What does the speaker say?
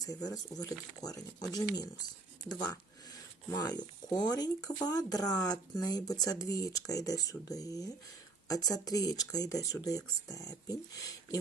Цей вираз у вигляді кореня. Отже, мінус 2. Маю корінь квадратний, бо ця двієчка йде сюди, а ця трієчка йде сюди як степінь. І